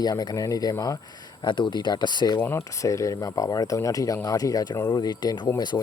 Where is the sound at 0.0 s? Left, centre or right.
Left.